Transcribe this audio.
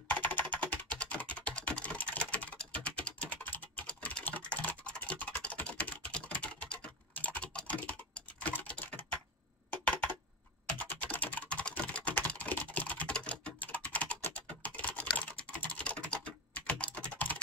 (no speech)